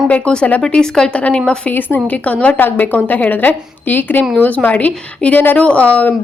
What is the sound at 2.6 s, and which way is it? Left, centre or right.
A woman's voice, left.